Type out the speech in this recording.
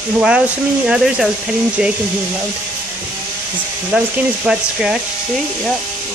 While I was filming the others, I was petting Jake, and he loves getting his butt scratched. See? Yep.